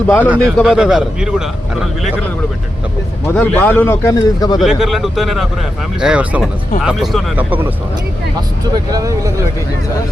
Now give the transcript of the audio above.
బాలు తీసుకుపోతా సార్. మీరు కూడా ఒకరోజు విలేకరులు కూడా పెట్టండి. మొదలు బాలు ఒక్కరిని తీసుకుపోతా. విలేకరులు అంటే ఉత్తనే రాకురా, ఫ్యామిలీ. వస్తామన్నా. ఫ్యామిలీస్తో. తప్పకుండా వస్తామన్నా. ఫస్ట్ పెట్టడమే విలేకరులు పెట్టేసి సార్.